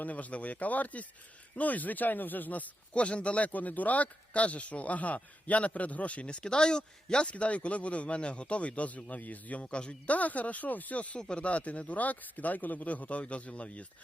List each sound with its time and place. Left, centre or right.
0.0 s speech: left